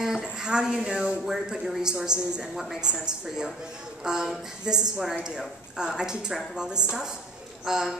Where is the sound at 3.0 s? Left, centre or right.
Centre.